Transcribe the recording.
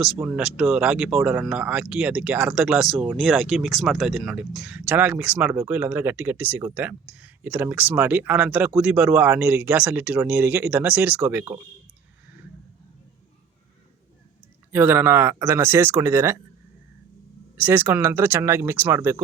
ಸ್ಪೂನ್ನಷ್ಟು ರಾಗಿ ಪೌಡರನ್ನು ಹಾಕಿ ಅದಕ್ಕೆ ಅರ್ಧ ಗ್ಲಾಸು ನೀರು ಹಾಕಿ ಮಿಕ್ಸ್ ಮಾಡ್ತಾ ಇದ್ದೀನಿ ನೋಡಿ. ಚೆನ್ನಾಗಿ ಮಿಕ್ಸ್ ಮಾಡಬೇಕು, ಇಲ್ಲಾಂದರೆ ಗಟ್ಟಿ ಗಟ್ಟಿ ಸಿಗುತ್ತೆ. ಈ ಥರ ಮಿಕ್ಸ್ ಮಾಡಿ ಆನಂತರ ಕುದಿ ಬರುವ ಆ ನೀರಿಗೆ, ಗ್ಯಾಸಲ್ಲಿಟ್ಟಿರುವ ನೀರಿಗೆ ಇದನ್ನು ಸೇರಿಸ್ಕೋಬೇಕು. ಇವಾಗ ನಾನು ಅದನ್ನು ಸೇರಿಸ್ಕೊಂಡಿದ್ದೇನೆ. ಸೇರಿಸ್ಕೊಂಡ ನಂತರ ಚೆನ್ನಾಗಿ ಮಿಕ್ಸ್ ಮಾಡಬೇಕು.